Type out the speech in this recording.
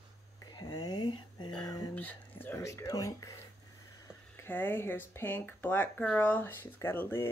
Okay, then there's pink. Okay, here's pink, black girl. She's got a